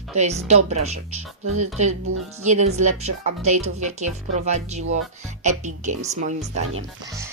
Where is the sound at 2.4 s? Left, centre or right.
Centre.